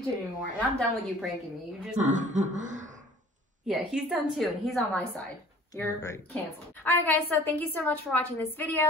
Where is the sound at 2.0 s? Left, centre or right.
Right.